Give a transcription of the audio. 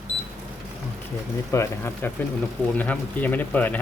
โอเคตอนนี้เปิดนะครับ จะขึ้นอุณหภูมินะครับ เมื่อกี้ยังไม่ได้เปิดนะ